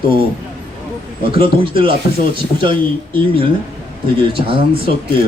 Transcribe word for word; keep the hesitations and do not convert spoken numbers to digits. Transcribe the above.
또 어, 그런 동지들 앞에서 지부장임을 되게 자랑스럽게.